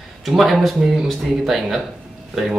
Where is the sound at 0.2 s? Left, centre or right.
Centre.